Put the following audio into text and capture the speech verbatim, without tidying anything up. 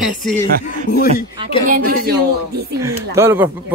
Sí. Uy, qué feo. Disimula. Todo lo